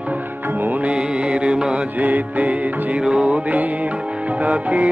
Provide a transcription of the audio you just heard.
মনের মাঝেতে চিরদিন তাকে।